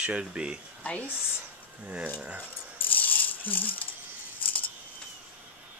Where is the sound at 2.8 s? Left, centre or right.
Left.